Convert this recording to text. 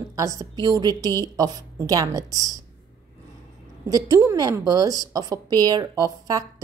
As the purity of gametes. The two members of a pair of factors.